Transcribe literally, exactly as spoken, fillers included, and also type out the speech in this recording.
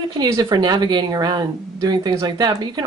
You can use it for navigating around and doing things like that, but you can